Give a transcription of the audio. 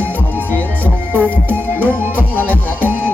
กล่อมเสียงส่งตุ้งลุงต้องละเล่นละแต่